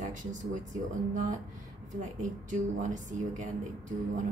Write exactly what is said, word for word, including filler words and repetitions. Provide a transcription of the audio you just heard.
Actions towards you or not, I feel like they do want to see you again. They do want to.